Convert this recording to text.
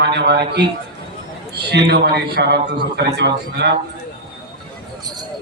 వారికి షీల్డ్ మరియు శాలువాతో సత్కరించవలసిందిగా.